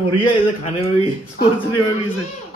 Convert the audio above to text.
हो रही है इसे खाने में भी, सोचने में भी इसे।